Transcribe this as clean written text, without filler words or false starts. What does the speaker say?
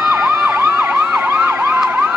(no speech)